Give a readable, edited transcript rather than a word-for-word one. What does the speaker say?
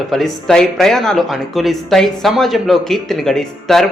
ఫలిస్తాయి. ప్రయాణాలు అనుకూలిస్తాయి. సమాజంలో కీర్తిని గడిస్తారు.